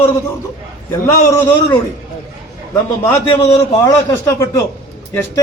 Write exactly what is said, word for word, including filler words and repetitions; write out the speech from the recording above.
ವರ್ಗದವ್ರದ್ದು, ಎಲ್ಲ ವರ್ಗದವರು ನೋಡಿ. ನಮ್ಮ ಮಾಧ್ಯಮದವರು ಬಹಳ ಕಷ್ಟಪಟ್ಟು ಎಷ್ಟೇ.